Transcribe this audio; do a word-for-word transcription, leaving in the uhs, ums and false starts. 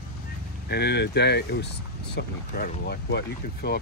And in a day, it was something incredible. Like what you can fill up.